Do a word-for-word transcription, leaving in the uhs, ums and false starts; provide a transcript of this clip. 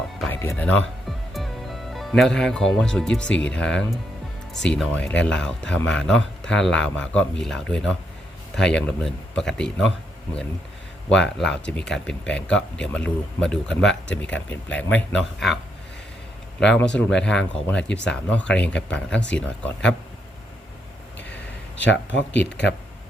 ปลายเดือนนะเนาะ แนวทางของวันศุกร์ยี่สิบสี่ทั้ง สี่นอยและลาวถ้ามาเนาะถ้าลาวมาก็มีลาวด้วยเนาะ ถ้ายังดำเนินปกติเนาะเหมือนว่าลาวจะมีการเปลี่ยนแปลงก็เดี๋ยวมาดูมาดูกันว่าจะมีการเปลี่ยนแปลงไหมเนาะอ้าว เรามาสรุปแนวทางของวันศุกร์ยี่สิบสามเนาะใครเห็นกันปังทั้งสี่หน่อยก่อนครับ เฉพาะกิจครับ